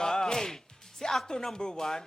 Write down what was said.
Okay. Si actor number 1,